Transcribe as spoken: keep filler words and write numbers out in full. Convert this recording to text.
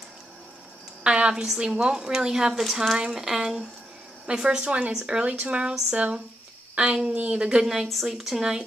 I obviously won't really have the time, and my first one is early tomorrow, so I need a good night's sleep tonight.